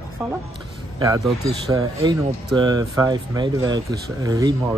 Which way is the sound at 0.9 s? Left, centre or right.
Centre.